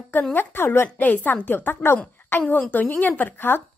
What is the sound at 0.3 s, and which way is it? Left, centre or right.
Speech, left.